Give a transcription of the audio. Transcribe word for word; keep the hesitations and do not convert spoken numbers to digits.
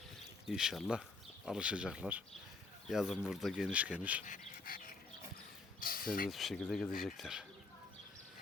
İnşallah alışacaklar. Yazın burada geniş geniş serbest bir şekilde gezecekler.